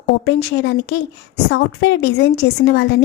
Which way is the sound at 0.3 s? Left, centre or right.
Left.